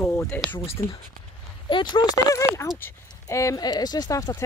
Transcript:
God, it's roasting. It's roasting! Ouch! It's just after 10.